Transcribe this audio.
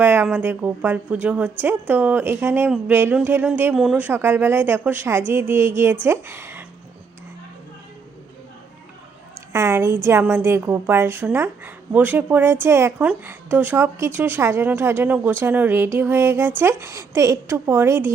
আমাদের গোপাল পুজো হচ্ছে। তো এখানে বেলুন ঠেলুন দিয়ে মনু সকালবেলায় দেখো সাজিয়ে দিয়ে গিয়েছে। আর এই যে আমাদের গোপাল সোনা বসে পড়েছে এখন। তো সব কিছু সাজানো টাজানো গোছানো রেডি হয়ে গেছে। তো একটু পরেই।